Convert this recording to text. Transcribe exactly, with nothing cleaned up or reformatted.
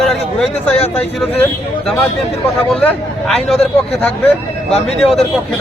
আর কি ঘুরাইতে চাই চাইছিল যে জামাত বিএনপির কথা বললে আইন ওদের পক্ষে থাকবে বা মিডিয়া ওদের পক্ষে।